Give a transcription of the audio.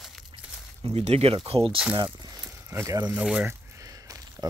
We did get a cold snap, like out of nowhere.